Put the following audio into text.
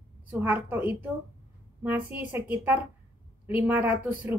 Soeharto itu masih sekitar Rp500.